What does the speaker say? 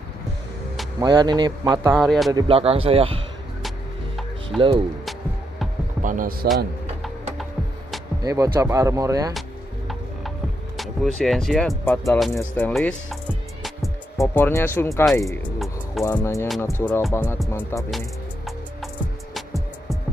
Lumayan ini matahari ada di belakang saya. Slow. Panasan. Ini bocap armornya. Full CNC ya, part dalamnya stainless. Popornya Sunkai. Warnanya natural banget, mantap ini.